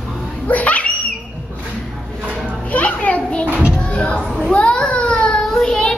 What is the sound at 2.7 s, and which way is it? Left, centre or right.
Children playing, left.